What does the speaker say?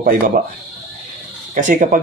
Paibaba. Kasi kapag